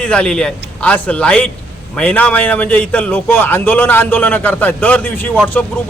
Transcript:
झालेली आहे. आज लाईट महिना महिना म्हणजे इथं लोक आंदोलनं आंदोलनं करतायत. दर दिवशी व्हॉट्सअप ग्रुप.